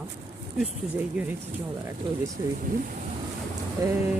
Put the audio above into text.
Üst düzey yönetici olarak öyle söyleyeyim.